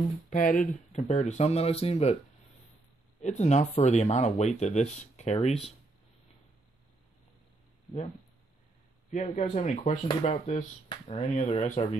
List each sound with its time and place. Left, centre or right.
0.3 s speech: left
3.2 s speech: left
9.1 s speech: left